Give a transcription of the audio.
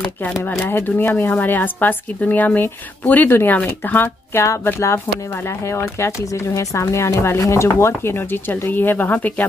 लेके आने वाला है दुनिया में, हमारे आसपास की दुनिया में, पूरी दुनिया में कहाँ क्या बदलाव होने वाला है और क्या चीज़ें जो है सामने आने वाली हैं, जो वॉर की एनर्जी चल रही है वहाँ पे क्या।